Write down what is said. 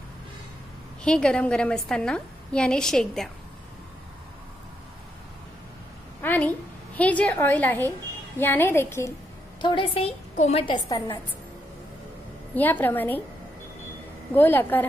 हे गरम गरम असताना याने शेक द्या. आणि हे जे ऑइल आहे याने देखील थोडेसे कोमट असतानाच याप्रमाणे गोल आकार.